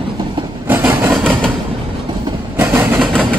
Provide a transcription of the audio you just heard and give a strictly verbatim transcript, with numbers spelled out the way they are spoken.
(no speech)